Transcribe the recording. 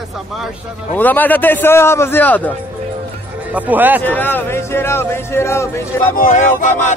Vamos dar mais atenção aí, rapaziada. Papo reto. Vem geral, vem geral, vem geral, vem geral. Vai morrer ou vai matar.